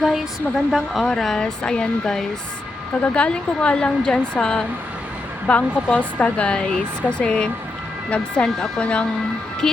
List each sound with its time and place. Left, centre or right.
0.0 s a woman's voice: centre